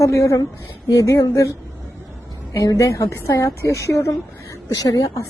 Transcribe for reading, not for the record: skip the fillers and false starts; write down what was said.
Alıyorum. 7 yıldır evde hapis hayatı yaşıyorum. Dışarıya.